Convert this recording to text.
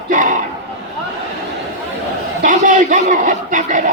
চাই। গাজায় গণহত্যা কেন?